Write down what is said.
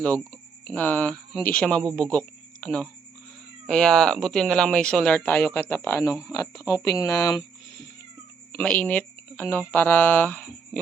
Na hindi siya mabubugok, ano. Kaya buti na lang may solar tayo kahit paano at hoping na mainit, ano, para.